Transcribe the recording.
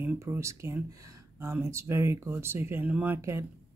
Pro Skin. It's very good. So if you're in the market,